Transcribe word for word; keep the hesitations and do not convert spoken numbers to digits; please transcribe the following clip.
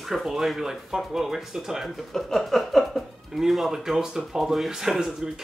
Crippled, and you'd be like, fuck, what a waste of time. And meanwhile, the ghost of Paul W S. Anderson's gonna be.